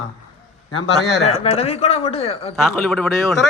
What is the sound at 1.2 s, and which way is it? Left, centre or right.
Speech, centre.